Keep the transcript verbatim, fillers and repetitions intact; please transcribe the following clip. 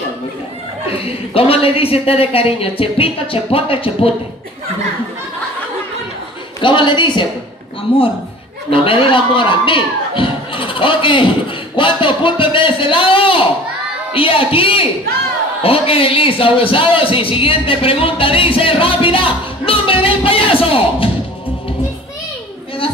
¿Cómo le dice usted de cariño? ¿Chepito, chepote, chepute? ¿Cómo le dice? Amor. No me diga amor a mí. Ok, ¿cuántos puntos de ese lado? ¿Y aquí? Ok, listo, abusados. Y siguiente pregunta dice, rápida, nombre del payaso.